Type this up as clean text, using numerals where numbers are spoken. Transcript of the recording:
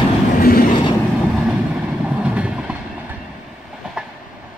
(no speech)